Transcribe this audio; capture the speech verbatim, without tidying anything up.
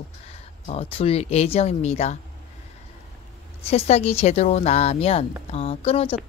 어, 둘 예정입니다. 새싹이 제대로 나면 어, 끊어졌.